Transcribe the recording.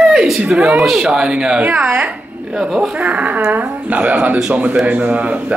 Je ziet er weer helemaal shining uit. Ja, hè? Ja, toch? Ja. Nou, wij gaan dus zometeen de